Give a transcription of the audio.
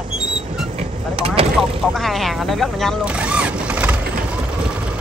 Còn có hai hàng nên rất là nhanh luôn.